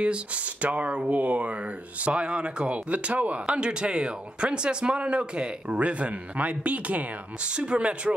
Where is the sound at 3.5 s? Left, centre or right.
Right.